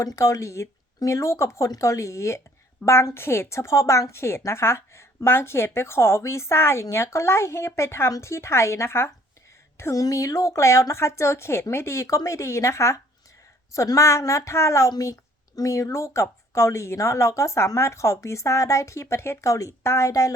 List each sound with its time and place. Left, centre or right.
0.0 s a woman's voice: left
9.9 s speech: left